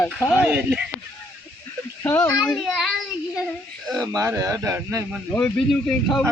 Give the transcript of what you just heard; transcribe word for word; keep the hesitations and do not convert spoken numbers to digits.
ખા એટલે ખા. એ મારે અડાડ નહીં મને. હવે બીજું કઈ ખાવું?